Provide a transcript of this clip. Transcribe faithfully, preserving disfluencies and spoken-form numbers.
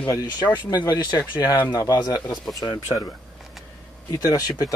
dwadzieścia. O siódmej dwadzieścia, jak przyjechałem na bazę, rozpocząłem przerwę. I teraz się pytam,